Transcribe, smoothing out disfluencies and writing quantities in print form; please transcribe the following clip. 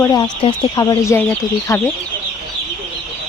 পরে আস্তে আস্তে খাবারের জায়গা থেকে খাবে।